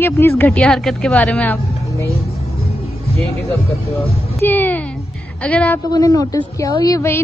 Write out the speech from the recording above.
अपनी इस घटिया हरकत के बारे में आप? नहीं, ये डिजर्व करते हो आप। अगर आप लोगों ने नोटिस किया हो, ये वही।